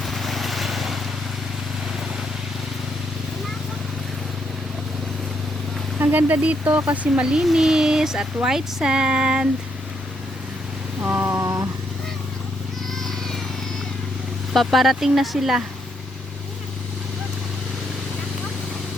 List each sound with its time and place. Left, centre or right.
0.0 s vehicle: centre
6.0 s speech: right
6.4 s speech: right
7.5 s speech: centre
11.0 s a sound: right
11.3 s vehicle: right
12.9 s cat: centre
14.5 s speech: centre